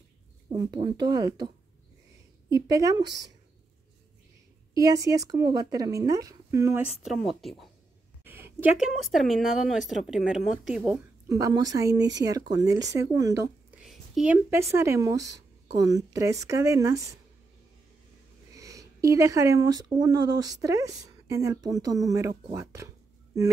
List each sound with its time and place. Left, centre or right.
0.5 s speech: centre
2.5 s speech: centre
4.7 s speech: centre
18.5 s speech: centre